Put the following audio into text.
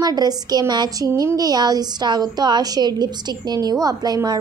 ಡ್ರೆಸ್ಗೆ matching ನಿಮಗೆ ಯಾವ್ದು ಇಷ್ಟ ಆಗುತ್ತೋ ಆ ಶೇಡ್ ಲಿಪ್ಸ್ಟಿಕ್ನೇ ನೀವು ಅಪ್ಲೈ.